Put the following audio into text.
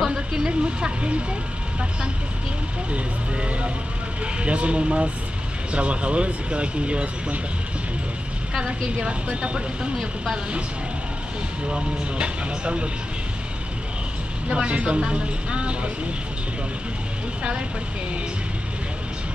Cuando tienes mucha gente, bastantes clientes. Ya somos más trabajadores y cada quien lleva su cuenta. Entonces, Cada quien lleva su cuenta porque estás muy ocupado, ¿no? Sí. Llevamos anotando. Lo van anotando. Ah, ok. Así, apuntando. Y saber porque.